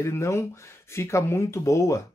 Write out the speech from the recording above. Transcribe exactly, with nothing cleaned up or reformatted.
Não fica muito boa.